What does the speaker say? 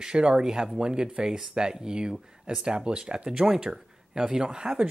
Should already have one good face that you established at the jointer. Now, if you don't have a